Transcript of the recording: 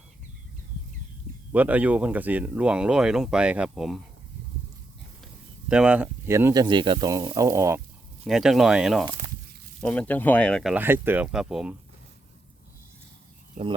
เบิดอายุเพิ่นก็สิร่วงโรยลงไปครับผม แต่ว่าเห็นจังซี่ก็ต้องเอาออกแหน่จักหน่อยเนาะ บ่แม่นจักหน่อยแล้วก็หลายเติบครับผม